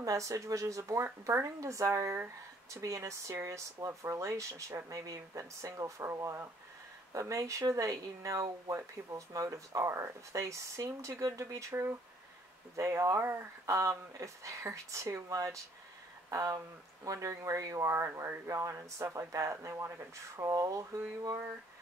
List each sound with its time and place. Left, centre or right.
0.0 s speech: right
11.7 s speech: right
12.7 s speech: right
20.4 s speech: right